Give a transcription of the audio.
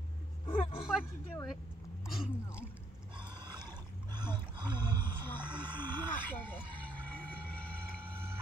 Why'd you do it? No. You're not go there.